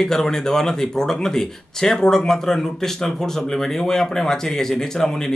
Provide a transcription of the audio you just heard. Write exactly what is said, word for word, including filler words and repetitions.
કરવાની દવા નથી, પ્રોડક્ટ નથી, છે પ્રોડક્ટ માત્ર nutritional food supplement. એવું આપણે વાંચી રહ્યા છીએ નીચલા મુની.